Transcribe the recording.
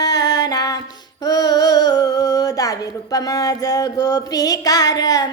हो दावे रूप मज गोपिकार.